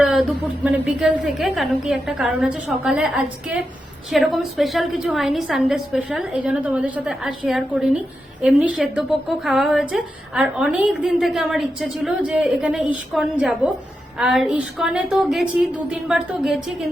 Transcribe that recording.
দুপুর মানে বিকেল থেকে, কেন কি একটা কারণ আছে। সকালে আজকে সেরকম স্পেশাল কিছু হয়নি, সানডে স্পেশাল, এই জন্য তোমাদের সাথে আর শেয়ার করিনি। এমনি সেদ্ধপক্ষ খাওয়া হয়েছে। আর অনেক দিন থেকে আমার ইচ্ছে ছিল যে এখানে ইস্কন যাব, আর ইস্কনে তো গেছি, দু তিনবার তো গেছি, কিন্তু।